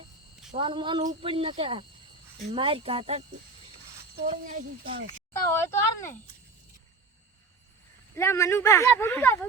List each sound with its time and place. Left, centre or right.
0.5 s speech: centre
4.3 s speech: right
5.3 s speech: centre
8.1 s speech: centre